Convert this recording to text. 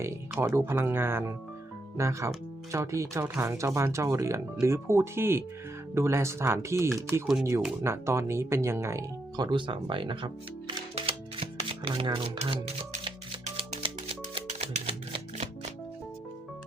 ขอดูพลังงาน นะครับ เจ้าที่เจ้าทางเจ้าบ้านเจ้าเรือน หรือผู้ที่ ดูแลสถานที่ที่คุณอยู่ณตอนนี้เป็นยังไง ขอดู3ใบนะครับ พลังงานของท่าน เป็นยังไง